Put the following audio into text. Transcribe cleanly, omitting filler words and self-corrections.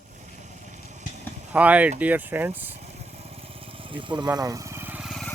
Hi dear friends, ఇప్పుడు మనం